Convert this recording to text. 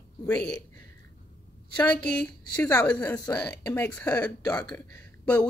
red. Chunky, she's always in the sun. It makes her darker. But